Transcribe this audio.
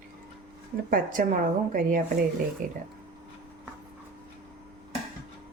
പിന്നെ പച്ചമുളകും കരിയാപ്പില ഇതിലേക്ക് ഇടുക.